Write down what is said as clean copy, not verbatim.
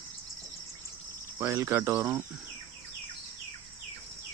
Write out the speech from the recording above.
வயல் காட்டோரம்.